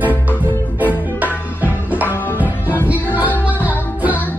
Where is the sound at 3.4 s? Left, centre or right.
Centre.